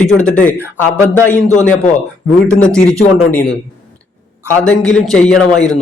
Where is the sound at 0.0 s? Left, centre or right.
Left.